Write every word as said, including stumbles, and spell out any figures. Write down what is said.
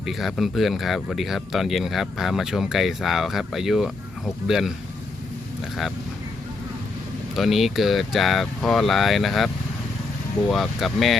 สดีครับเพื่อนๆครับสวัสดีครับตอนเย็นครับพามาชมไก่สาวครับ อายุ หก เดือน นะครับ ตัวนี้เกิดจากพ่อลายนะครับ บวกกับแม่